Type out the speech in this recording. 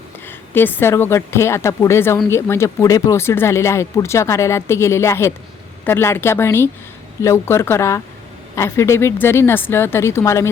ते सर्व गठ्ठे आता पुढे जाऊन म्हणजे पुढे प्रोसीड झालेले आहेत, पुढच्या कार्यालयात ते गेलेले आहेत. तर लाडक्या बहिणी, लवकर करा. ॲफिडेविट जरी नसलं तरी तुम्हाला मी.